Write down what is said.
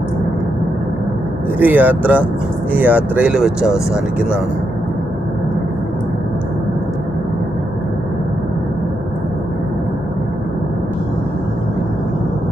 ഒരു യാത്ര ഈ യാത്രയിൽ വെച്ച് അവസാനിക്കുന്നതാണ്.